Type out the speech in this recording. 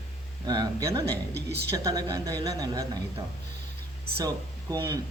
Ganun eh. Siya talaga ang dahilan ng lahat ng ito. So, kung